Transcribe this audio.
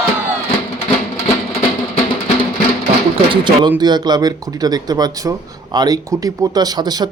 কাঁকুড়গাছি চলন্তিকা ক্লাবের খুঁটিটা দেখতে পাচ্ছ। আর এই খুঁটি পোতার সাথে সাথে।